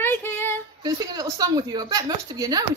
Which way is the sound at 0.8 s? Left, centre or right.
Centre.